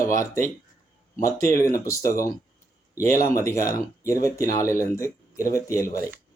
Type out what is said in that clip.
வார்த்தை மத்தேயு எழுதின புஸ்தகம் 7ஆம் அதிகாரம் 24லிருந்து 27 வரை.